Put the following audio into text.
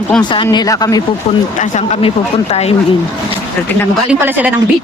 Kung saan nila kami pupunta, saan kami pupunta, I mean. Pero tingnan mo, galing pala sila ng beach.